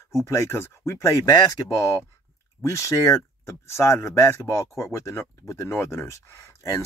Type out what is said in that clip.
Who played, because we played basketball. We shared the side of the basketball court with the Northerners. And